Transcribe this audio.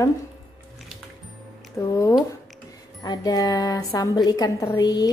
Tuh, ada sambal ikan teri.